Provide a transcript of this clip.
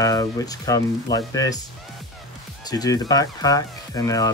which come like this to do the backpack, and they are